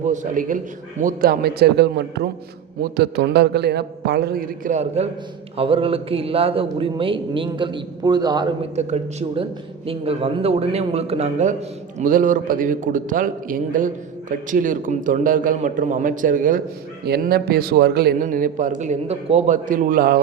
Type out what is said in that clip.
அனுபவசாலிகள், மூத்த அமைச்சர்கள் மற்றும் மூத்த தொண்டர்கள் என பலர் இருக்கிறார்கள். அவர்களுக்கு இல்லாத உரிமை நீங்கள் இப்பொழுது ஆரம்பித்த கட்சியுடன் நீங்கள் வந்தவுடனே உங்களுக்கு நாங்கள் முதல்வர் பதவி கொடுத்தால் எங்கள் கட்சியில் இருக்கும் தொண்டர்கள் மற்றும் அமைச்சர்கள் என்ன பேசுவார்கள், என்ன நினைப்பார்கள், எந்த கோபத்தில் உள்ள?